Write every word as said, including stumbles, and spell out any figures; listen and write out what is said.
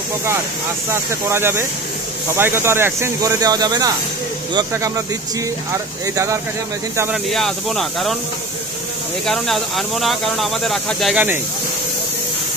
উপকার আস্তে আস্তে করা যাবে, সবাইকে তো আর এক্সচেঞ্জ করে দেওয়া যাবে না। দু এক টাকা আমরা দিচ্ছি। আর এই দাদার কাছে মেশিনটা আমরা নিয়ে আসবো না, কারণ এই কারণে আনবো না, কারণ আমাদের রাখার জায়গা নেই।